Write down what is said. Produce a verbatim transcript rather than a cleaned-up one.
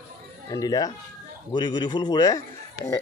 এন্ডিলা গুড়ি গুড়ি ফুল ফুড়ে।